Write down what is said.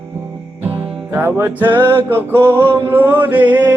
แต่ว่าเธอก็คงรู้ดี